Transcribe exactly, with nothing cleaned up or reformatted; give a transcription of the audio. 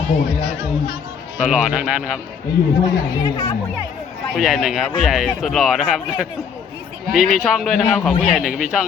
โบสถ์เนี่ยจะ ตลอดทั้งนั้นครับ ไปอยู่ห้วยใหญ่ได้ยังไง ผู้ใหญ่หนึ่งครับ ผู้ใหญ่สุดหล่อนะครับ มีมีช่องด้วยนะครับ ของผู้ใหญ่หนึ่งมีช่อง